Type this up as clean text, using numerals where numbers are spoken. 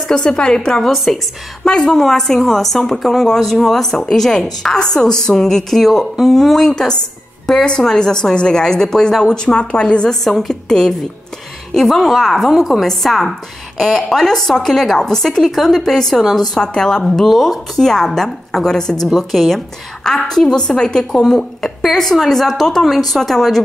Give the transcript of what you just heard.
Que eu separei pra vocês. Mas vamos lá sem enrolação, porque eu não gosto de enrolação. E, gente, a Samsung criou muitas personalizações legais depois da última atualização que teve. E vamos lá, vamos começar? Olha só que legal, você clicando e pressionando sua tela bloqueada, agora você desbloqueia, aqui você vai ter como personalizar totalmente sua tela de